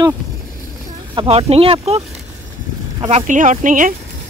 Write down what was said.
अब हॉट नहीं है आपको? अब आपके लिए हॉट नहीं है?